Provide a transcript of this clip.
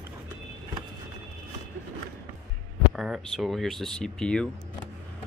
Alright, so here's the CPU.